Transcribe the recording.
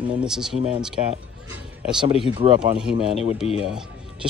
And then this is He-Man's cat. As somebody who grew up on He-Man, it would be just